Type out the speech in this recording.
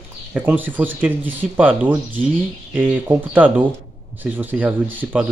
É como se fosse aquele dissipador de computador. Não sei se você já viu dissipador.